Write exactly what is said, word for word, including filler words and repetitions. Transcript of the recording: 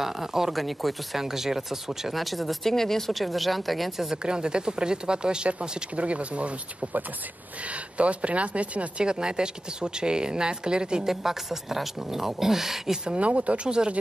Органи, които се ангажират с случая. Значи, за да стигне един случай в Държавната агенция за закрила на детето, преди това той е изчерпан всички други възможности по пътя си. Тоест, при нас наистина стигат най-тежките случаи, най-ескалиралите и те пак са страшно много. И са много точно заради